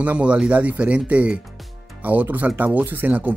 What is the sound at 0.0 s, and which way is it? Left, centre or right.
Speech, right.